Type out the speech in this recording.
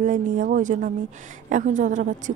নিয়ে যাবো। ওই জন্য আমি এখন যতটা পারছি।